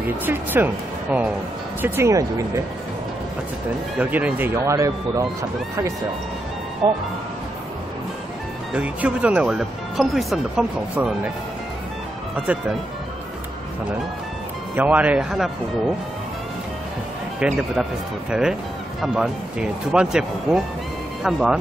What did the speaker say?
여기 7층, 7층이면 여긴데, 어쨌든 여기를 이제 영화를 보러 가도록 하겠어요. 여기 큐브존에 원래 펌프 있었는데 펌프 없어졌네. 어쨌든 저는 영화를 하나 보고 그랜드 부다페스트 호텔을 한번 이제 두 번째 보고 한번.